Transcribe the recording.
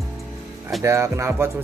Ada knalpot full.